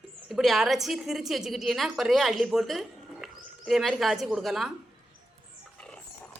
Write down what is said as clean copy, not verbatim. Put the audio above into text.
இப்படி அரைச்சி திரித்து வச்சுக்கிட்டீங்கன்னா குறைய அள்ளி போட்டு இதே மாதிரி காய்ச்சி கொடுக்கலாம்.